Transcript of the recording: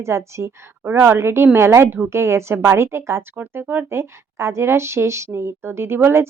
যাচ্ছি। ওরা অলরেডি মেলায় ঢুকে গেছে। বাড়িতে কাজ করতে করতে কাজের আর শেষ নেই। তো দিদি বলে।